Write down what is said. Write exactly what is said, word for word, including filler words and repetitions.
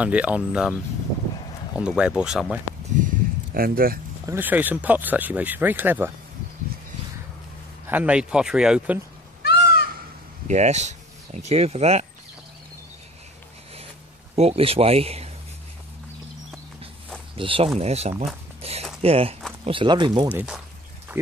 Find it on um, on the web or somewhere. And uh, I'm gonna show you some pots that she makes. She's very clever. Handmade pottery open. Yes, thank you for that. Walk this way. There's a song there somewhere. Yeah, well, it's a lovely morning.